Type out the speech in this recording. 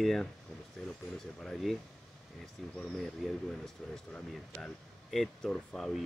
Como ustedes lo pueden observar allí, en este informe de riesgo de nuestro gestor ambiental Héctor Fabio.